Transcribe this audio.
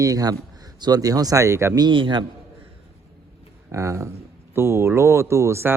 ครับ ส่วนที่เฮาใช้ก็มีครับ ตู้ low ตู้ sub